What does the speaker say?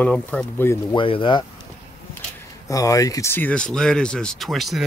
I'm probably in the way of that. You can see this lid is as twisted